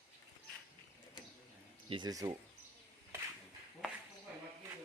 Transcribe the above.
อีซูซุ